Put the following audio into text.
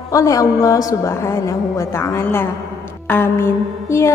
oleh Allah Subhanahu wa Ta'ala. Amin ya.